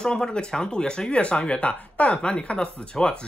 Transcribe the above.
双方这个强度也是越上越大，但凡你看到死球啊，只